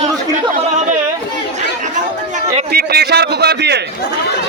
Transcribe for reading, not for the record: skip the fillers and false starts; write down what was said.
পুরস্কৃত করা হবে একটি প্রেসার কুকার দিয়ে।